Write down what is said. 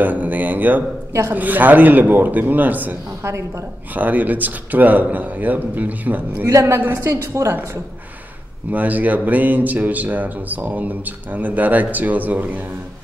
Degan gap. Yaqinda. Har yili borda bu narsa. Ha, har yili boradi. Har yili chiqib turadi bunaqa gap, bilmayman. Uylanmagunizcha chiqaveradi shu. Mana shu gap birinchi o'sha "Sog'indim" chiqqanda darakchi yozavergan.